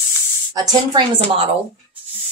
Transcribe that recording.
A 10 frame is a model.